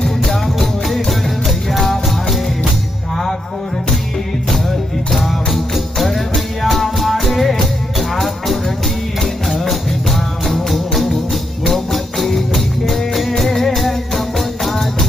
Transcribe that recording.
પૂજાવું રે ઘડવૈયા મારે ઠાકોરજી નથી જાવું, ઘડવૈયા મારે ઠાકોરજી નથી જાવું. ગોમતીજી કે જમુનાજી.